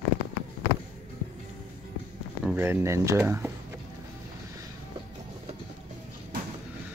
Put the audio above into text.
Red Ninja.